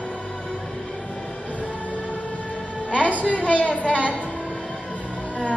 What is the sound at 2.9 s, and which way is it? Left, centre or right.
A woman's voice, left.